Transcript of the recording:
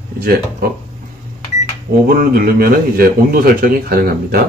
이제 오븐을 누르면은 이제 온도 설정이 가능합니다.